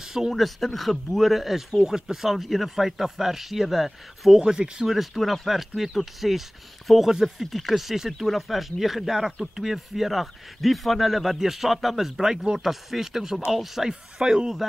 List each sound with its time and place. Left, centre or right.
0.0 s speech: centre
0.3 s speech: centre
4.4 s speech: right
4.8 s speech: centre
7.4 s speech: centre